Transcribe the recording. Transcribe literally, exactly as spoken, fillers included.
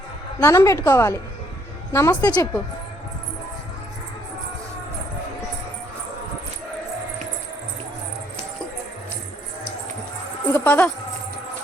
దండం పెట్టుకోవాలి. నమస్తే చెప్పు. ఇంక పద.